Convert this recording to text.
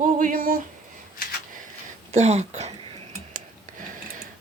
Так.